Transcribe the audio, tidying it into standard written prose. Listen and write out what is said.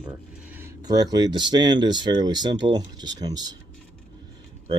Correctly, the stand is fairly simple. It just comes right